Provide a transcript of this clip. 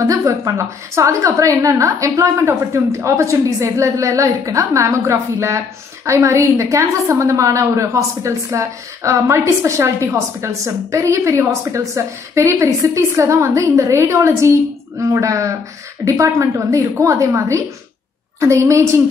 வந்து ஒர்க் பண்ணலாம். ஸோ அதுக்கப்புறம் என்னன்னா எம்ப்ளாய்மெண்ட் ஆப்பர்ச்சுனிட்டிஸ் எதுல எதுல எல்லாம் இருக்குன்னா மேமோகிராஃபில, அதே மாதிரி இந்த கேன்சர் சம்பந்தமான ஒரு ஹாஸ்பிட்டல்ஸ்ல, multi speciality hospitals, பெரிய பெரிய ஹாஸ்பிட்டல்ஸ், பெரிய பெரிய சிட்டிஸ்ல தான் வந்து இந்த ரேடியாலஜி ஓட டிபார்ட்மெண்ட் வந்து இருக்கும். அதே மாதிரி அந்த இமேஜிங்.